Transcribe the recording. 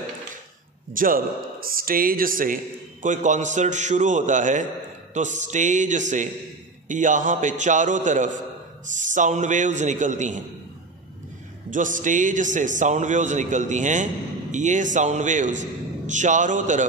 जब स्टेज से कोई कॉन्सर्ट शुरू होता है तो स्टेज से यहाँ पे चारों तरफ साउंड वेव्स निकलती हैं। जो स्टेज से साउंड वेव्स निकलती हैं, ये साउंड वेव्स चारों तरफ।